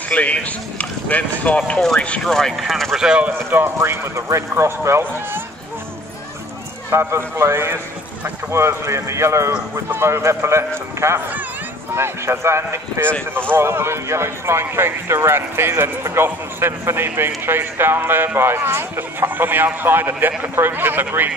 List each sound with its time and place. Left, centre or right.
0.1 s speech: left
2.2 s speech: centre
3.0 s speech: centre
3.3 s speech: right
6.9 s speech: right